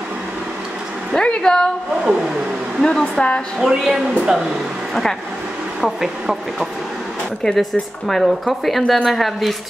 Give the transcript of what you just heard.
There you go. Oh. Noodle stash. Oriental. Okay. Coffee, coffee, coffee. Okay, this is my little coffee, and then I have these.